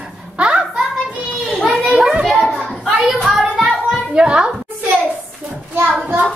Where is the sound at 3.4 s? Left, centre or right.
Centre.